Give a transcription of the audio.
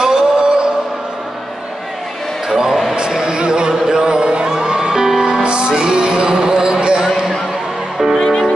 Come to your door, see you again.